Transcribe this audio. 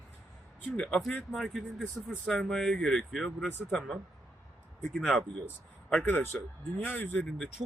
Şimdi affiliate marketingde sıfır sermaye gerekiyor. Burası tamam. Peki ne yapacağız? Arkadaşlar, dünya üzerinde çok